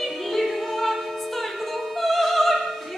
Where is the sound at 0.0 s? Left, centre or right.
Centre.